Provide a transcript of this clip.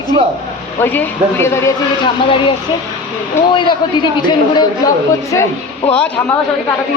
ওই যে গুড়িয়ে দাঁড়িয়ে আছে, যে ঠাম্মা দাঁড়িয়ে আছে, ওই দেখো দিদি পিছন ঘুরে ব্লগ করছে। ও বাবা, ঠাম্মা সবাই টাকা।